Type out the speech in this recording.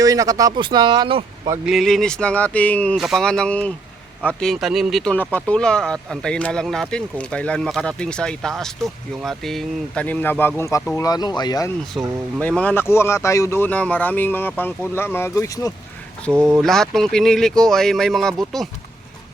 Ay nakatapos na ano, paglilinis ng ating gapangan ng ating tanim dito na patula at antayin na lang natin kung kailan makarating sa itaas to yung ating tanim na bagong patula, no. Ayan, so may mga nakuha nga tayo doon na maraming mga pangpunla, mga gawiks, no. So lahat ng pinili ko ay may mga buto.